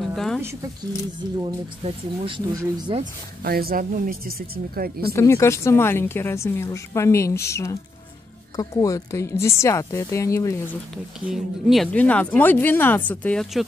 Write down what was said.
Да? Вот еще такие зеленые, кстати, можешь тоже их взять. А я заодно вместе с этими... Это, мне кажется, маленький размер, уже поменьше. Какой это? 10-й, это я не влезу в такие. Нет, 12. Мой 12-й, я что